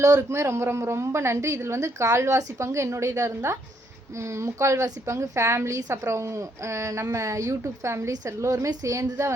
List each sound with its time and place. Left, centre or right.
0.0 s speech: right
0.3 s a woman's voice: right
8.4 s a woman's voice: right